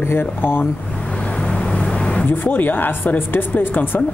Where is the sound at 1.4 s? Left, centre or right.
Centre.